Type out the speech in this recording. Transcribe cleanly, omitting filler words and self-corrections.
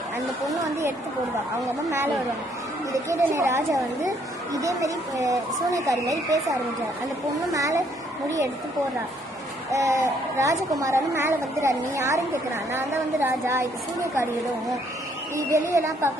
அந்த பொண்ணு வந்து எடுத்து போடுவா. அவங்க அம்மா மேலே வருவாங்க. இதை கேட்ட ராஜா வந்து இதே மாதிரி சூனியக்காரி மாதிரி பேச ஆரம்பிச்சார். அந்த பொண்ணு மேலே முடி எடுத்து போடுறா. ராஜகுமாரனும் மேலே வந்துடுறாரு. நீ யாருன்னு கேட்குறான். நான் தான் வந்து ராஜா, இது சூனியக்காரி இடம், நீ வெளியெல்லாம் பார்க்க.